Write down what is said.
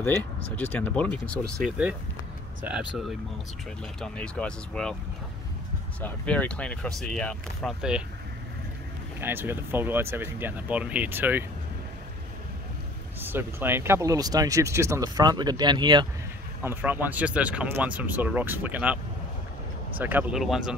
There, so just down the bottom you can sort of see it there. So absolutely miles of tread left on these guys as well. So very clean across the front there. Okay, so we've got the fog lights, everything down the bottom here too. Super clean. A couple of little stone chips just on the front. We got down here on the front ones, just those common ones from sort of rocks flicking up. So a couple of little ones on